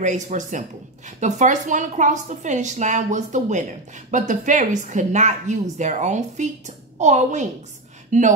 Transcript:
Race were simple. The first one across the finish line was the winner, but the fairies could not use their own feet or wings. No.